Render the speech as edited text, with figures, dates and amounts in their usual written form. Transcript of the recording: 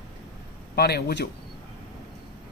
8.59。